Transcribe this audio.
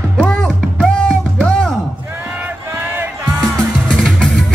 吴东融。